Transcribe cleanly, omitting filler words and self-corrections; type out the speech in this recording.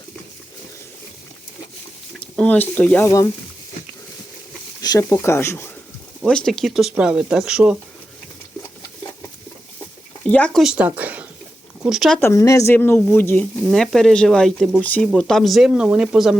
Ось то я вам ще покажу. Ось такі то справи. Так що якось так. Курчатам не зимно в буді, не переживайте, бо там зимно, вони позамерзають.